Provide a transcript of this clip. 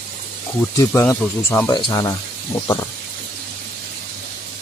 Gede banget bosku, sampai sana muter.